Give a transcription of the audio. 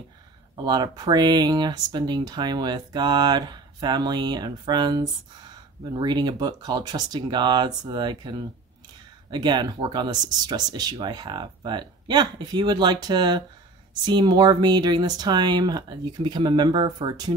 A lot of praying, spending time with God, family, and friends. I've been reading a book called Trusting God so that I can, again, work on this stress issue I have. But yeah, if you would like to see more of me during this time, you can become a member for $2.